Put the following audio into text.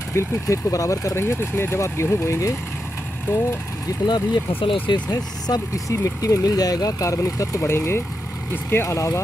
बिल्कुल खेत को बराबर कर रही है। तो इसमें जब आप गेहूं बोएंगे तो जितना भी ये फसल अवशेष है सब इसी मिट्टी में मिल जाएगा, कार्बनिक तत्व बढ़ेंगे। इसके अलावा।